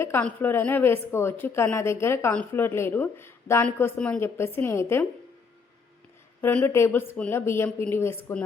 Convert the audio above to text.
Cornflour అయినా వేసుకోవచ్చు, కానీ నా దగ్గర కార్న్ఫ్లోర్ లేదు. దానికోసం అని చెప్పేసి నేనైతే 2 టేబుల్ స్పూన్ల బియ్యం పిండి వేసుకున్నాను.